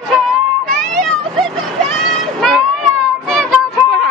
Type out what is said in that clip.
没有自主权，没有自主权。